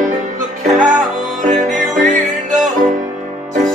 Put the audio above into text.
Look out any window to